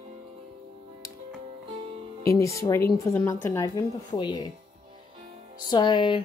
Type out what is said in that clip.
In this reading for the month of November for you. So,